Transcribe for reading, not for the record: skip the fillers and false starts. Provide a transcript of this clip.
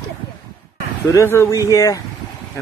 So this is we here.